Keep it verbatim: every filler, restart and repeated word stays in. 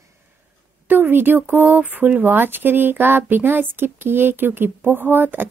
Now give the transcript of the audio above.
तो वीडियो को full watch करिएगा बिना स्किप किए, क्योंकि बहुत।